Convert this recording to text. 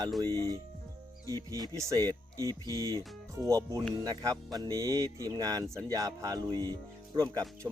ลุย EP พิเศษ EP ทัวร์บุญนะครับ วันนี้ทีมงานสัญญาพาลุย ร่วมกับชม